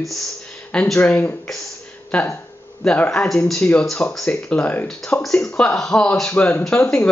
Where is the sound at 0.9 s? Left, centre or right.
Left.